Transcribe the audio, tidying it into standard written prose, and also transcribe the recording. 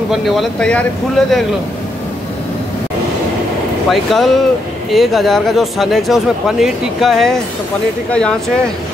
बनने वाले तैयारी फुल है, देख लो भाई। कल 1000 का जो सनेक्स है उसमें पनीर टिक्का है, तो पनीर टिक्का यहाँ से।